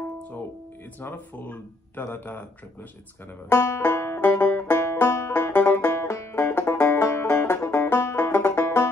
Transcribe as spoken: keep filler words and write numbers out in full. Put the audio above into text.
So it's not a full da da da triplet, it's kind of a.